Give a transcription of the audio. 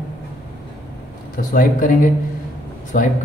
तो स्वाइप करेंगे, स्वाइप।